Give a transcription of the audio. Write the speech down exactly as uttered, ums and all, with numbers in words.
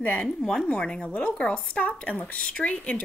Then, one morning, a little girl stopped and looked straight into